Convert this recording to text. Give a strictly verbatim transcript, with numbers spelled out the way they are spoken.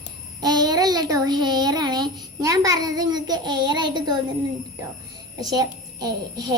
Air അല്ല കേട്ടോ, hair ആണ്. ഞാൻ പറഞ്ഞത് നിങ്ങൾക്ക് എയർ ആയിട്ട് തോന്നുന്നുണ്ട് കേട്ടോ, പക്ഷേ.